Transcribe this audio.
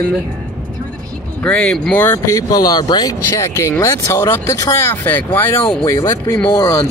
Great, more people are brake checking. Let's hold up the traffic. Why don't we? Let's be morons.